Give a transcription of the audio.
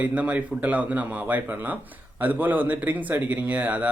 இந்த மாதிரி ஃபுட்டெல்லாம் வந்து நம்ம அவாய்ட் பண்ணலாம். அதுபோல் வந்து ட்ரிங்க்ஸ் அடிக்கிறீங்க,